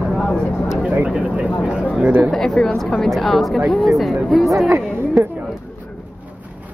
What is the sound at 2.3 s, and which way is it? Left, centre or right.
A woman's voice, centre.